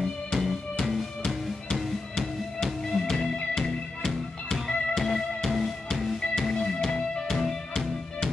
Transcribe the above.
(no speech)